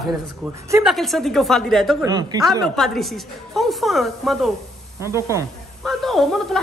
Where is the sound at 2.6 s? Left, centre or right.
Centre.